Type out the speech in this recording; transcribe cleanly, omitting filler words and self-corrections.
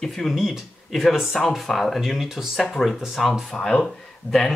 If you have a sound file and you need to separate the sound file, then